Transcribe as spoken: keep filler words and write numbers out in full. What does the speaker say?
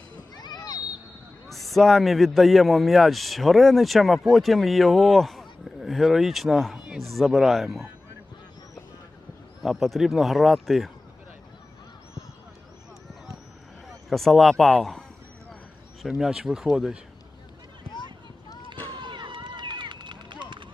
Самі віддаємо м'яч Гореничам, а потім його героїчно забираємо. А потрібно грати. Косолапов. Що м'яч виходить.